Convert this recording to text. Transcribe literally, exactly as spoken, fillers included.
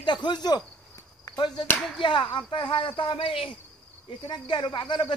يدك هزه هزه ذيك الجهة، الطير هذا ترى ما يتنقل وبعض الوقت.